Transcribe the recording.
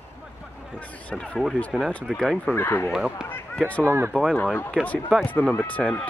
This centre forward, who's been out of the game for a little while, gets along the byline, gets it back to the number 10.